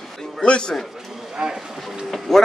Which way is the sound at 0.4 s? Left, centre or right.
Left.